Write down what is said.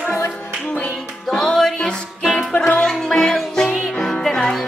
Ми доріжки промели.